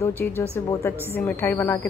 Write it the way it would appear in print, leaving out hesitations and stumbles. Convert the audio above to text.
दो चीज़ों से बहुत अच्छी सी मिठाई बना के।